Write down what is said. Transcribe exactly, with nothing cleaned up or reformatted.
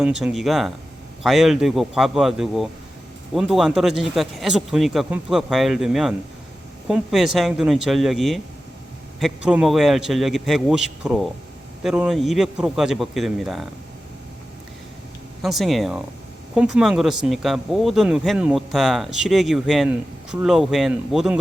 전기가 과열되고 과부하되고 온도가 안 떨어지니까 계속 도니까 콤프가 과열되면 콤프에 사용되는 전력이 백 퍼센트 먹어야 할 전력이 백오십 퍼센트, 때로는 이백 퍼센트까지 먹게 됩니다. 상승해요. 콤프만 그렇습니까? 모든 팬 모타, 실외기 팬, 쿨러 팬 모든.